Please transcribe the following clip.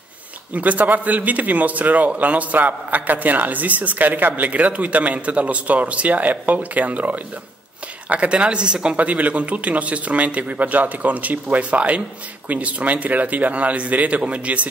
In questa parte del video vi mostrerò la nostra app HT Analysis, scaricabile gratuitamente dallo store sia Apple che Android. HT Analysis è compatibile con tutti i nostri strumenti equipaggiati con chip Wi-Fi, quindi strumenti relativi all'analisi di rete come GS.